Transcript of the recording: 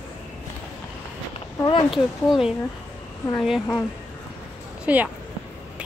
We're going to the pool later when I get home. So yeah.